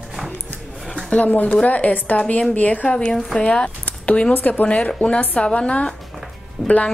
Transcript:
La moldura está bien vieja, bien fea. Tuvimos que poner una sábana blanca.